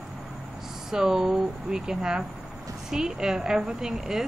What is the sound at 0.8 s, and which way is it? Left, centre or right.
Speech, centre.